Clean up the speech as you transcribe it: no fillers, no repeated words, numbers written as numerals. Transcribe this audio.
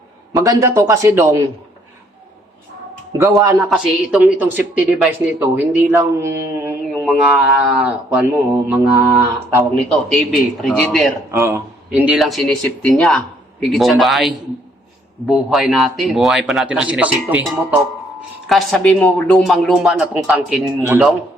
Maganda to kasi dong, gawa na kasi itong safety device nito, hindi lang yung mga kuan mo, mga tawag nito, TV, frigidaire. Oo. Hindi lang sinisafety niya. Higit sa Buong bahay. Buhay natin. Buhay pa natin ang Kasi pag ito sinisafety. pumutok, kasi sabi mo lumang-luma na tong tangkin mo dong.